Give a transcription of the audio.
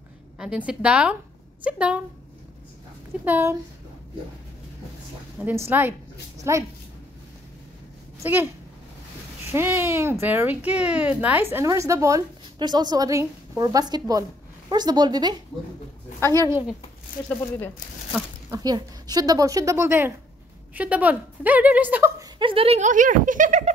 And then sit down. Sit down. Sit down. And then slide. Slide. Sige. Shing. Very good. Nice. And where's the ball? There's also a ring for basketball. Where's the ball, baby? Ah, here, here, here. Here's the ball, baby. Ah, here. Shoot the ball. Shoot the ball there. Shoot the ball. There, here's the ring. Oh, here. Here.